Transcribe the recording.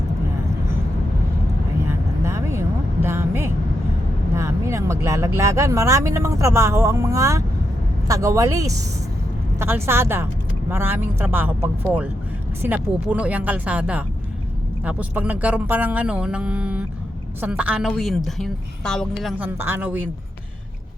Ayan. Ayan, ang dami oh. Dami. Dami ng maglalaglagan. Marami namang trabaho ang mga tagawalis sa kalsada. Maraming trabaho pag fall. Kasi napupuno yung kalsada. Tapos pag nagkaroon pa ng ano, ng Santa Ana Wind, yung tawag nilang Santa Ana Wind.